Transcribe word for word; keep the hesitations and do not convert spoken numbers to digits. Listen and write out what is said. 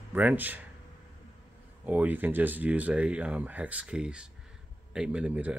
wrench, or you can just use a um, hex keys, eight millimeter.